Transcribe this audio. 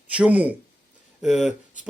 Чому?